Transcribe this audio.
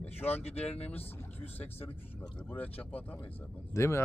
Şu anki derinliğimiz 280-300 metre. Buraya çapa atamayız zaten. Değil mi?